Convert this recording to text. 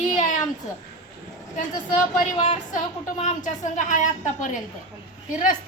आहे आमचं. त्यांचं सहपरिवार सहकुटुंब आमच्या संघ आहे आत्तापर्यंत. ही रस्ते.